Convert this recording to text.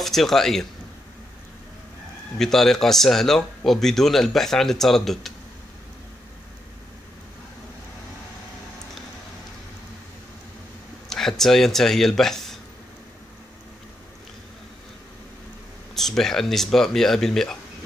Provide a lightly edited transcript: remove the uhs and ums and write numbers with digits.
تلقائيا بطريقة سهلة وبدون البحث عن التردد. حتى ينتهي البحث تصبح النسبة 100%.